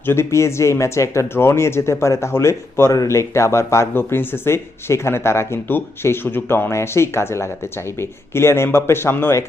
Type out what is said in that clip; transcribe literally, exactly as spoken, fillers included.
যদি পিএসজি এই ম্যাচে একটা ড্র নিয়ে যেতে পারে, তাহলে পরের লেগটা আবার পার্ক দো প্রিন্সেসে, সেখানে তারা কিন্তু সেই সুযোগটা অনায়াসেই কাজে লাগাতে চাইবে। কিলিয়ান এমবাপ্পের সামনেও।